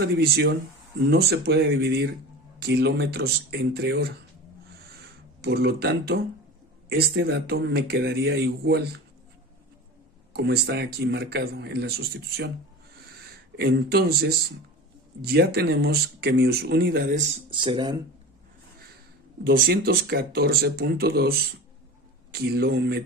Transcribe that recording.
División no se puede dividir kilómetros entre hora. Por lo tanto, este dato me quedaría igual como está aquí marcado en la sustitución. Entonces, ya tenemos que mis unidades serán 214.2 kilómetros.